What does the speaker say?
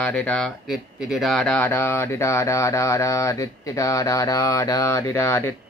ดิดาดิดดิดาดาดาดิดาดาดาดาดิดาดาดาดาดิดาดิ